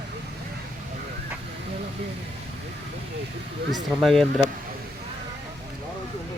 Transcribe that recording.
വിശ്രമ കേന്ദ്രം.